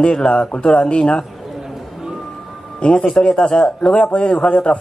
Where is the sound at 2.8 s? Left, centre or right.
Left.